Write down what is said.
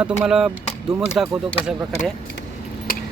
तुम्हाला धुमस दाखवतो कशा प्रकारे.